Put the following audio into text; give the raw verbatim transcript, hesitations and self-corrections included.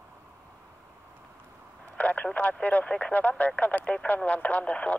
Fraction five zero six November, contact apron one two one decimal.